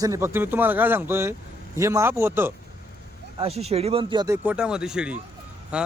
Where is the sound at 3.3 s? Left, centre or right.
Right.